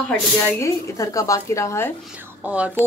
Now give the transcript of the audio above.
हट गया, ये इधर का बाकी रहा है। और वो।